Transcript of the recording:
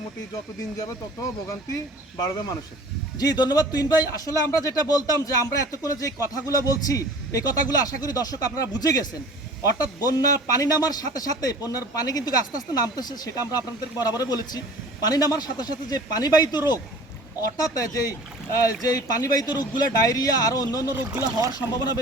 মোটামুটি যত দিন যাবে তত ভোগান্তি বাড়বে মানুষের। জি, ধন্যবাদ তুহিন ভাই। আসলে আমরা যেটা বলতাম যে আমরা এতক্ষণে যে কথাগুলো বলছি, এই কথাগুলো আশা করি দর্শক আপনারা বুঝে গেছেন। অর্থাৎ বন্যার পানি নামার সাথে সাথে বন্যার পানি কিন্তু আস্তে আস্তে নামতেছে, সেটা আমরা আপনাদের বরাবর বলেছি। পানি নামার সাথে সাথে যে পানিবাহিত রোগ, অর্থাৎ যেই পানিবাহিত রোগগুলো, ডায়রিয়া আরও অন্যান্য রোগগুলো হওয়ার সম্ভাবনা।